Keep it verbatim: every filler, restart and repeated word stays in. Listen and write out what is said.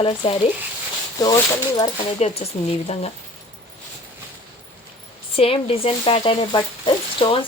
Colour sari totally work అనేది వచ్చేసింది ఈ విధంగా. Same design pattern, but stones.